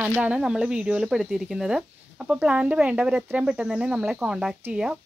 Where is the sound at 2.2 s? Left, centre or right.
Right.